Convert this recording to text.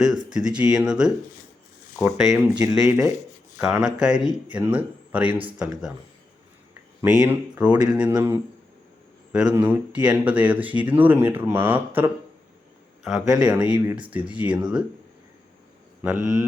സ്ഥിതി ചെയ്യുന്നത് കോട്ടയം ജില്ലയിലെ കാണക്കാരി എന്ന് പറയുന്ന സ്ഥലത്താണ്. മെയിൻ റോഡിൽ നിന്നും വെറും 150, ഏകദേശം 200 മീറ്റർ മാത്രം അകലെയാണ് ഈ വീട് സ്ഥിതി ചെയ്യുന്നത്. നല്ല